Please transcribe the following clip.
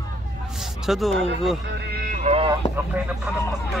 저도 그 옆에 있는 푸드코트.